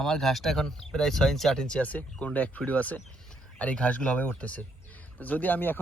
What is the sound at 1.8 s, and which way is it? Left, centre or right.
Speech, left.